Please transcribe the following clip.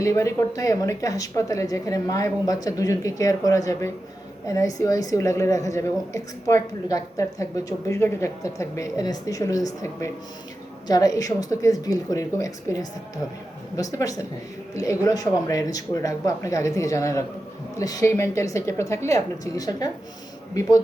Delivery করতে হয় এমন একটা হাসপাতালে যেখানে মা এবং বাচ্চা দুজনকে কেয়ার করা যাবে, এনআইসিইউ আইসিইউ লাগলে রাখা যাবে এবং এক্সপার্ট ডাক্তার থাকবে, 24 ঘন্টা ডাক্তার থাকবে, অ্যানেস্থেসিওলজিস্ট থাকবে, যারা এই সমস্ত কেস ডিল করে, এরকম এক্সপিরিয়েন্স থাকতে হবে, বুঝতে পারছেন? তাহলে এগুলো সব আমরা অ্যারেঞ্জ করে রাখবো, আপনাকে আগে থেকে জানায় রাখবো। তাহলে সেই মেন্টাল সেটআপটা থাকলে আপনার চিকিৎসাটা বিপদ।